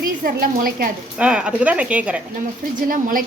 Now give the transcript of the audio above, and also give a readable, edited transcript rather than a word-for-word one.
ஃப்ரீசரில் முளைக்காது. அதுக்கு தான் நான் கேட்குறேன். நம்ம ஃப்ரிட்ஜில்.